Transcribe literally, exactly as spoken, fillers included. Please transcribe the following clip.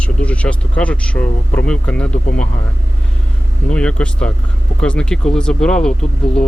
Що дуже часто кажуть, що промивка не допомагає. Ну, якось так. Показники, коли забирали, отут було.